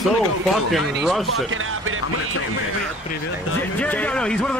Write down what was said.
So fucking Russian. Jerry, no, he's one of the